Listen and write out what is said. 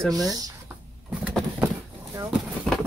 In there? No.